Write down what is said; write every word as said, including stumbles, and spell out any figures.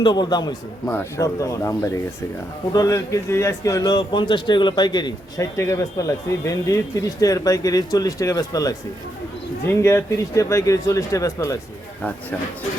Double দাম হয়েছে। মাশাআল্লাহ, দাম বেড়ে গেছে গা। পটলের কেজি আজকে হলো পঞ্চাশ টাকা গুলো পাইকারি, ষাট টাকা বেচতে লাগছি। ভেন্ডি তিরিশ টাকার পাইকারি, চল্লিশ টাকা বেচতে লাগছি। ঝিঙ্গা তিরিশ টাকা পাইকারি, চল্লিশ টাকা বেচতে লাগছি। আচ্ছা আচ্ছা।